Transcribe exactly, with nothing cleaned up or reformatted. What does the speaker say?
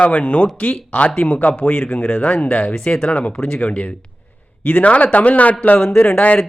நோக்கி அதிமுக போயிருக்குங்கிறது தான் இந்த விஷயத்தில் நம்ம புரிஞ்சுக்க வேண்டியது. இதனால தமிழ்நாட்டில் வந்து ரெண்டாயிரத்தி.